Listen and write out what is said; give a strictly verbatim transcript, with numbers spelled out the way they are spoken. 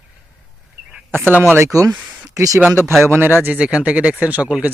আসসালামু আলাইকুম কৃষি বান্ধব ভাই বোনেরা, যে যেখান থেকে দেখছেন সকলকে।